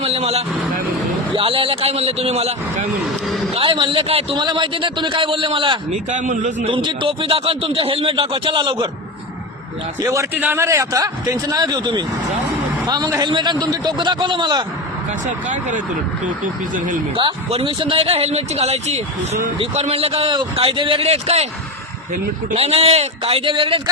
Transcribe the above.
म्हणले मला? काय म्हणतो? आल्या आल्या काय म्हणले तुम्ही मला? काय म्हणलो? काय म्हणले काय तुम्हाला माहिती नाही तुम्ही काय बोलले मला? मी काय म्हणलोच नाही. तुमची टोपी दाखवा आणि तुमचं हेल्मेट दाखवा. चला लवकर. हे वरती जाणार आहे आता, टेन्शन नाही घेऊ तुम्ही. जाऊ दे. हा, मग हेल्मेट आणि तुमची टोपी दाखवा ना मला. कसं काय करायचं तुला टोपीचं हेल्मेट? का परमिशन नाही का हेल्मेटची घालायची? कुठं? डिपार्टमेंटला का कायदे वेगळे आहेत काय? हेल्मेट कुठं? नाही नाही, कायदे वेगळे आहेत.